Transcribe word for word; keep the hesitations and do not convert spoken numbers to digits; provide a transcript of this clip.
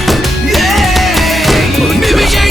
Yeah.